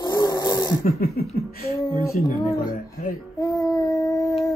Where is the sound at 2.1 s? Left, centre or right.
Left.